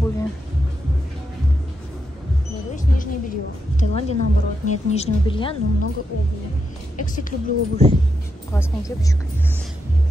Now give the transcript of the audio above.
Обуви. Есть нижнее белье. В Таиланде наоборот. Нет нижнего белья, но много обуви. Я, кстати, люблю обувь. Классная кепочка.